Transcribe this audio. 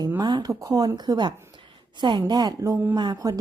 มากทุกคนคือแบบ แสงแดดลงมาพอดี